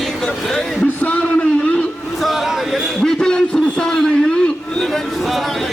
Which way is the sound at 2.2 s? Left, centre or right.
Centre.